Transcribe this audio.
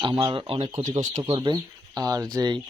আমার অনেক ক্ষতিগ্রস্ত করবে। আর যেই